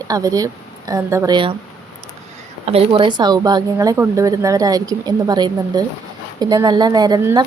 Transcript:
അവർ എന്താ പറയുക, അവർ കുറേ സൗഭാഗ്യങ്ങളെ കൊണ്ടുവരുന്നവരായിരിക്കും എന്ന് പറയുന്നുണ്ട്. പിന്നെ നല്ല നിരന്ന.